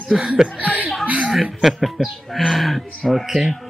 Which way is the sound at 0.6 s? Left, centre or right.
Right.